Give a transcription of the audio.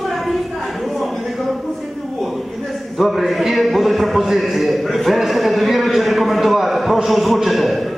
Добре, які будуть пропозиції? Винести недовіру чи рекомендувати? Прошу озвучити.